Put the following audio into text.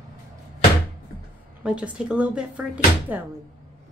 Might just take a little bit for it to get going.